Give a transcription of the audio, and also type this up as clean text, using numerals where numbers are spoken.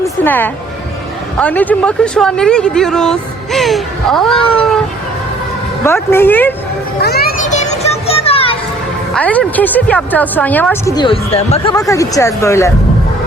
Gemisine. Anneciğim bakın şu an nereye gidiyoruz? Aa, bak Nehir. Anneanne gemi çok yavaş. Anneciğim keşif yapacağız şu an. Yavaş gidiyor o yüzden. Baka baka gideceğiz böyle.